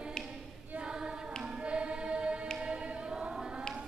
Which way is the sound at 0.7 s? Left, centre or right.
Right.